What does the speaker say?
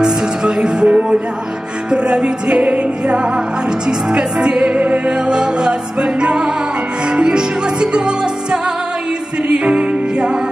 Судьба и воля, провиденья, артистка сделалась больна, лишилась голоса и зрения.